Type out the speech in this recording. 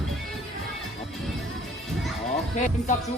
오케이. 힘 딱 주고.